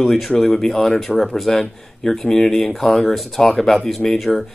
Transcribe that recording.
Truly, truly would be honored to represent your community in Congress to talk about these major